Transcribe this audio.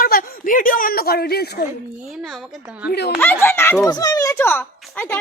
Video বন্ধ করো, reels করবো। নিয়ে না আমাকে দাঁড়। ভিডিও বন্ধ। তো। সবাই মিলে চ।